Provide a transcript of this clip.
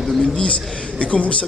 2010. Et comme vous le savez,